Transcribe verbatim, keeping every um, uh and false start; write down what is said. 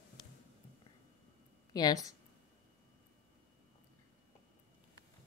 Yes.